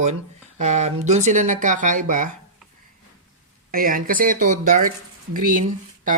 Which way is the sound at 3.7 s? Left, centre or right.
Right.